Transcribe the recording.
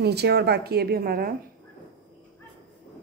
नीचे और बाकी है अभी हमारा।